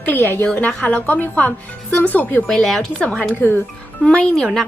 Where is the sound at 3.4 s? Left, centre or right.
Left.